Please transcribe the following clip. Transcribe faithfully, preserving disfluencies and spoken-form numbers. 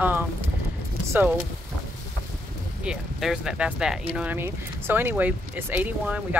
Um, so yeah, there's that. That's that. You know what I mean? So anyway, it's eighty-one. We got